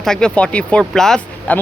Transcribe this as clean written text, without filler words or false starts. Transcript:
থাকবে 44+ এবং।